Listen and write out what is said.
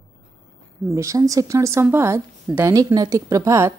Mission शिक्षण संवाद, दैनिक नैतिक प्रभात।